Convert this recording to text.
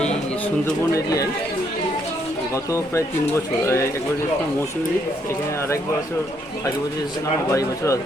এই সুন্দরবন এরিয়ায় গত প্রায় 3 বছর, একবার এসেছিলাম মৌসুমি দ্বীপ, এখানে আরেক বছর আগের বছর এসেছিলাম, আবার এই বছর।